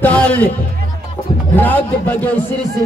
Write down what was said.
ताल राग बगेश्री से।